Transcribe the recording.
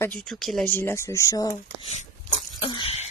Pas du tout quel âge il a ce chat.